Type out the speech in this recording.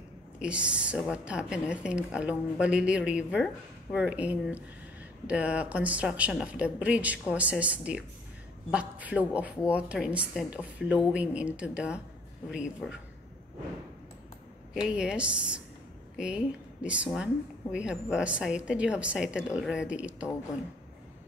Is what happened, I think, along Balili River, wherein the construction of the bridge causes the backflow of water instead of flowing into the river. Okay, yes. Okay, this one we have cited. You have cited already Itogon.